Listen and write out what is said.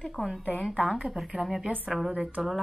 Contenta anche perché la mia piastra, ve l'ho detto, l'ho